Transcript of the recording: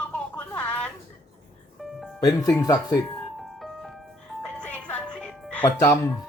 ปู่ขุนหาญ เป็นสิ่งศักดิ์สิทธิ์ เป็นสิ่งศักดิ์สิทธิ์ ประจำ